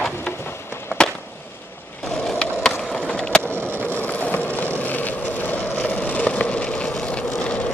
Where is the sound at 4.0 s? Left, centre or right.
Left.